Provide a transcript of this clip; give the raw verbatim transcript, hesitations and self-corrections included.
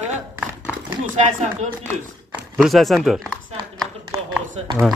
Bu sakson to'rt plyus. Bir yuz sakson to'rt. Ikki santimetr, xudo xohlasa.